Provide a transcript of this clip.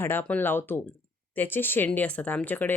झाडं आपण लावतो त्याचे शेंडे असतात आमच्याकडे.